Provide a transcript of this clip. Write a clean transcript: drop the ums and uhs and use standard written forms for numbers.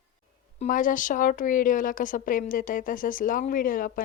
माझ्या शॉर्ट व्हिडिओला कसं प्रेम देत आहे, तसंच लाँग व्हिडिओला पण.